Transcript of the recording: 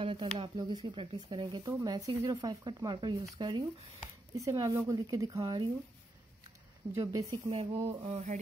अल्लाह ताला आप लोग इसकी प्रैक्टिस करेंगे। तो मैं 605 का मार्कर यूज़ कर रही हूँ, इसे मैं आप लोगों को लिख के दिखा रही हूँ। जो बेसिक मैं वो।